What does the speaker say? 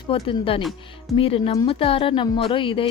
పోతుందని. మీరు నమ్ముతారో నమ్మరో ఇదైతే.